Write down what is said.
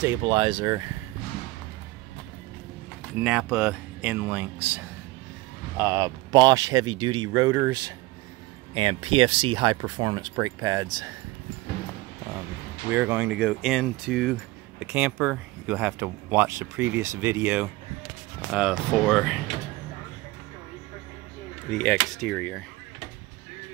Stabilizer, Napa endlinks, Bosch heavy duty rotors, and PFC high performance brake pads. We are going to go into the camper. You'll have to watch the previous video for the exterior.